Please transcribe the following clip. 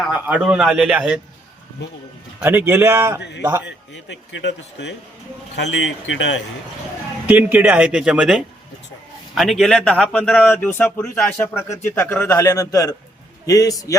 आढळून आलेले आहेत आणि गेल्या 10 इथे किडा दिसतोय, खाली किडा आहे. तीन किडे आहेत त्याच्यामध्ये. आणि गेल्या 10-15 दिवसापूर्वीच अशा प्रकारची तक्रार झाल्यानंतर ही या.